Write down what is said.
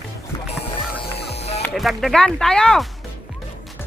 Dagdagan tayo!